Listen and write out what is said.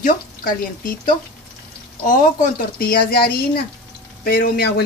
Calientito o con tortillas de harina, pero mi abuelita.